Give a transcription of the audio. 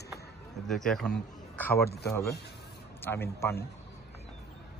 এদেরকে এখন খাবার দিতে হবে, I mean পানি।